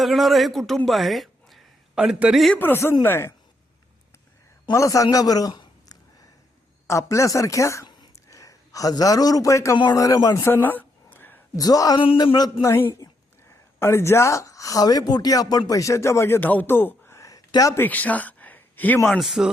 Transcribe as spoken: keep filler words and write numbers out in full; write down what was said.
जगणारं हे कुटुंब आहे आणि तरीही प्रसन्न आहे. मला सांगा बरं, आपल्यासारख्या हजारो रुपये कमावणाऱ्या माणसांना जो आनंद मिळत नाही आणि ज्या हवेपोटी आपण पैशाच्या मागे धावतो, त्यापेक्षा ही माणसं.